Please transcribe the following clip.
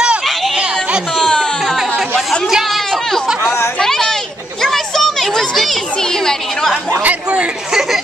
Eddie! Eddie! You're my soulmate. It was good to see you, Eddie. You know what? I'm Edward.